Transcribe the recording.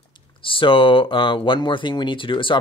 So one more thing we need to do. So